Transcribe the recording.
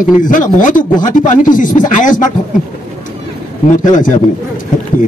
কিনি দিছে? নহয়, মইতো গুৱাহাটীৰ পৰা আনি দিছোঁ, special IS mark. মদ খাই আছে আপুনি।